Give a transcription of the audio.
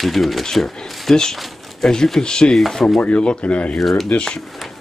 to do this here. This, as you can see from what you're looking at here, this